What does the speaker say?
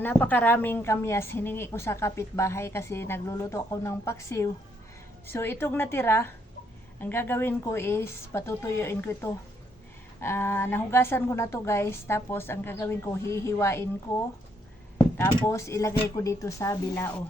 Napakaraming kamyas hiningi ko sa kapitbahay kasi nagluluto ako ng paksiw. So itong natira, ang gagawin ko is patutuyuin ko ito. Nahugasan ko na to guys. Tapos ang gagawin ko, hihiwain ko. Tapos ilagay ko dito sa bilao.